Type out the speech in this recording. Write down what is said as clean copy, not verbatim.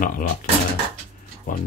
Not a lot there. One.